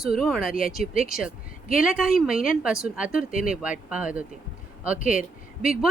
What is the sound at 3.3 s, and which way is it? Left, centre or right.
Speech, left.